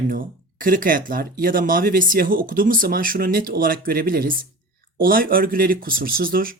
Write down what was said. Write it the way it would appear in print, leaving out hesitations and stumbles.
Memnu, Kırık Hayatlar ya da Mavi ve Siyah'ı okuduğumuz zaman şunu net olarak görebiliriz. Olay örgüleri kusursuzdur.